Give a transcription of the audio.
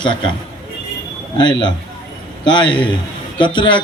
टाका. आयला काय हे? कचरा.